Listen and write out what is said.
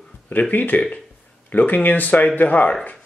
Repeat it. Looking inside the heart.